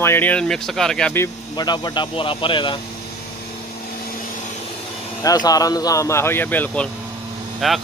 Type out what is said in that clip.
جیہڑیاں مکس کر کے آ وی وڈا وڈا بورا بھرے دا۔ ایہہ سارا نظام ایہو ای اے بالکل۔ ایہہ۔